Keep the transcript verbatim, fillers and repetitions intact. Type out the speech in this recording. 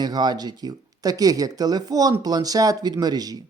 Гаджетів, таких як телефон, планшет, від мережі.